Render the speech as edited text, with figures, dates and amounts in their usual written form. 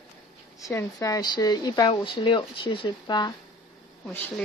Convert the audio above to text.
现在是156、78、56。